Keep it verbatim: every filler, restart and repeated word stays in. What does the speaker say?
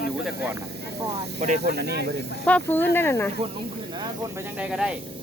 อยู่แต่ก่อนนะ ก่อน บ่ได้พ่นอันนี้บ่ได้ พ่อฟื้นได้น่ะนะ พ่นลงพื้นนะพ่นไปจังใดก็ได้